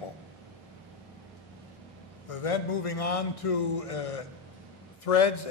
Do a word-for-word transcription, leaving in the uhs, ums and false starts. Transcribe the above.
Then moving on to uh, threads.